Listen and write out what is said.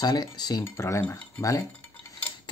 Sale sin problema, ¿vale?